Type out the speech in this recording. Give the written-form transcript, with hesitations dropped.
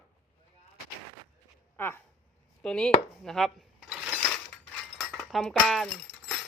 อ่ะ ตัวนี้นะครับ ทำการ